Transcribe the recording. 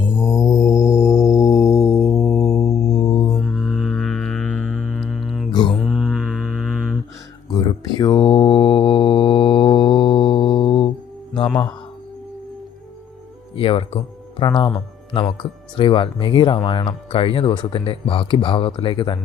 ഓം ഗും ഗുരുഭ്യോ നമഃ. ഏവർക്കും പ്രണാമം. നമുക്ക് ശ്രീ വാൽമീകി രാമായണം കഴിഞ്ഞ ദിവസത്തിന്റെ ബാക്കി ഭാഗത്തിലേക്ക് തന്നെ.